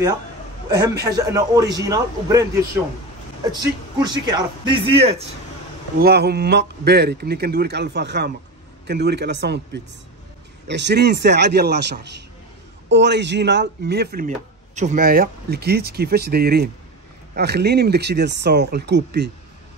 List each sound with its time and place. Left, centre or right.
0.7 s a man's voice: centre; by 19.3 s right